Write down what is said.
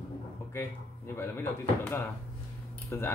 Ok, như vậy là mic đầu tiên hoạt động rất là đơn giản.